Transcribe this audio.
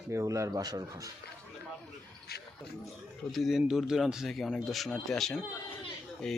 বেহুলার বাসর ঘর। প্রতিদিন দূর দূরান্ত থেকে অনেক দর্শনার্থী আসেন এই।